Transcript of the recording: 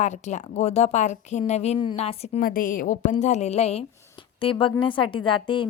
पार्कला. गोदा पार्क हे नवीन नाशिकमध्ये ओपन झालेलं आहे, ते बघण्यासाठी जाते.